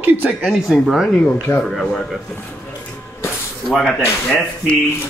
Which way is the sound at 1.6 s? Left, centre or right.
Centre.